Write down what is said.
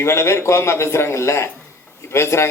இவ்வளவு பேர் கோபமா பேசுறாங்கல்ல, பேசுறாங்க.